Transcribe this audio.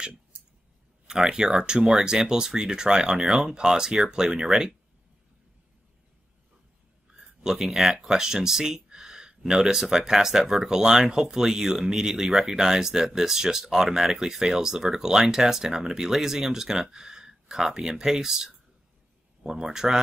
All right, here are two more examples for you to try on your own. Pause here, play when you're ready. Looking at question C, notice if I pass that vertical line, hopefully you immediately recognize that this just automatically fails the vertical line test, and I'm going to be lazy. I'm just going to copy and paste. One more try.